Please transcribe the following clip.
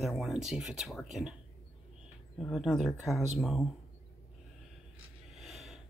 Other one and see if it's working. I have another Cosmo.